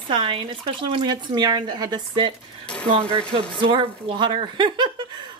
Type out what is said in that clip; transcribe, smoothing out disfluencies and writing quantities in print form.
Sign, especially when we had some yarn that had to sit longer to absorb water.